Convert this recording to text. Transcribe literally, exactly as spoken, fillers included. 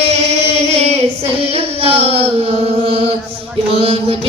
സല്ലല്ലാഹു യാ.